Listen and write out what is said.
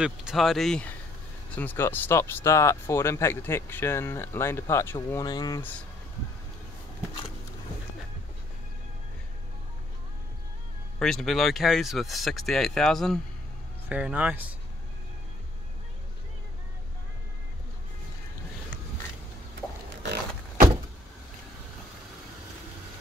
Super tidy. This one's got stop start, forward impact detection, lane departure warnings. Reasonably low Ks with 68,000. Very nice.